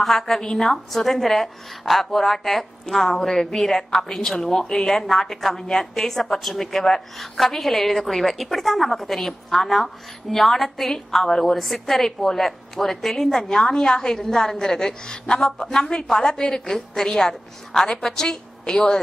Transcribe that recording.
மகாகவினா சுதந்திர போராட்ட ஒரு வீரர் அப்படின்னு சொல்லுவோம், இல்ல நாட்டு கவிஞர், தேசப்பற்று மிக்கவர், கவிகளை எழுதக்கூடியவர், இப்படித்தான் நமக்கு தெரியும். ஆனா ஞானத்தில் அவர் ஒரு சித்தரை போல ஒரு தெளிந்த ஞானியாக இருந்தாருங்கிறது நம்மில் பல பேருக்கு தெரியாது. அதை பற்றி.